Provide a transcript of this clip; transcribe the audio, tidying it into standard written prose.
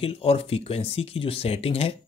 और फ्रीक्वेंसी की जो सेटिंग है।